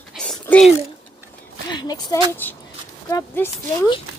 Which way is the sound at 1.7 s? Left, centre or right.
Centre.